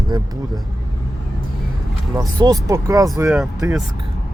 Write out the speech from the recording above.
Не буде. Насос показує тиск.